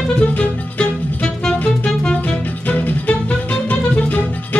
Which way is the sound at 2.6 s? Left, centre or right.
Left.